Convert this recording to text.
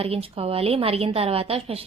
మరిగించుకోవాలి. మరిగిన తర్వాత స్పెషల్.